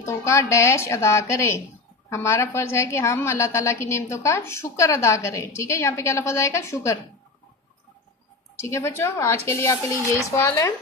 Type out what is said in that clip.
का डैश अदा करें। हमारा फ़र्ज़ है कि हम अल्लाह ताला की नेमतों का शुक्र अदा करें। ठीक है, यहाँ पे क्या लफ्ज़ आएगा? शुक्र। ठीक है बच्चों, आज के लिए आपके लिए यही सवाल है।